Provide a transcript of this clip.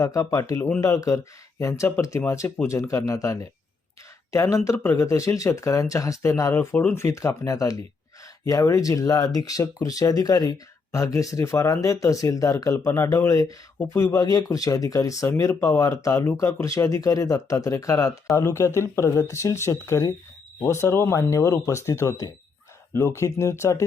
काका पाटील उंडाळकर यांच्या प्रतिमाचे पूजन करण्यात आले. त्यानंतर प्रगतशील शेतकऱ्यांच्या हस्ते नारळ फोडून फीत कापण्यात आली. यावेळी जिल्हा अधीक्षक कृषी अधिकारी भाग्यश्री फरांदे, तहसीलदार कल्पना ढवळे, उपविभागीय कृषी अधिकारी समीर पवार, तालुका कृषी अधिकारी दत्तात्रय खरात, तालुक्यातील प्रगतशील शेतकरी व सर्व मान्यवर उपस्थित होते. लोकहित न्यूजसाठी.